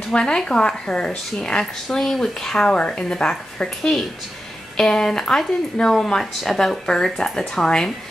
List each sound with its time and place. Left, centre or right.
0.1 s a woman's voice: centre